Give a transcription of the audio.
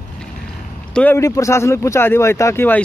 तो यह वीडियो प्रशासन तक पहुंचा दे भाई, ताकि भाई।